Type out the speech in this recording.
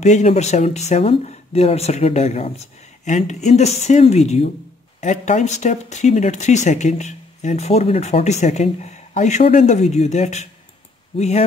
Page number 77, there are circuit diagrams. And in the same video, at time step 3 minute 3 second and 4 minute 40 second, I showed in the video that we have